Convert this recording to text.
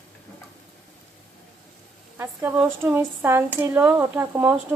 আজকে আবার অষ্টমীর স্নান ছিল, ও ঠাকুমা।